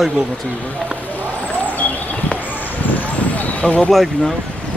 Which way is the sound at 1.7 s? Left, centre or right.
Left.